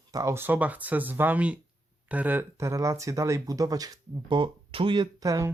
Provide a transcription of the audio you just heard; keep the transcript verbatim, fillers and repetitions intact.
Ta osoba chce z wami te, re, te relacje dalej budować, bo czuje tę